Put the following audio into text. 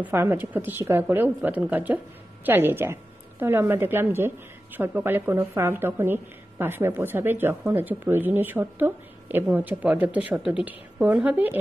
Farm হচ্ছে ক্ষতি স্বীকার করে উৎপাদন কার্য চালিয়ে যায়। তাহলে আমরা দেখলাম যে স্বল্পকালে কোনো ফার্ম তখনই ভারসাম্যে পৌঁছাবে যখন হচ্ছে প্রয়োজনীয় শর্ত এবং হচ্ছে পর্যাপ্ত শর্ত দুটি পূরণ হবে।